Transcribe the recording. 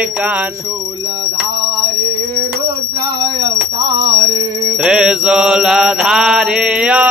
कान। शूलधारी रुद्र अवतारी। त्रिशूलधारी।